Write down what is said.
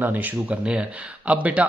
बनाने शुरू करने हैं। अब बेटा।